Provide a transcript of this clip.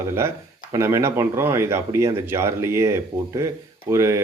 அதில் இப்போ நம்ம என்ன பண்ணுறோம், இதை அப்படியே அந்த ஜார்லேயே போட்டு ஒரு